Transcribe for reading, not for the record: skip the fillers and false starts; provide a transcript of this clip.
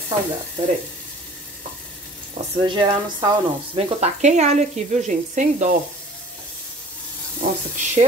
Salgado, peraí. Posso exagerar no sal, não. Se bem que eu taquei alho aqui, viu, gente? Sem dó. Nossa, que cheiro.